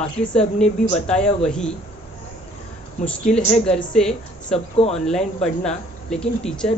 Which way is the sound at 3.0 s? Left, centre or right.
Centre.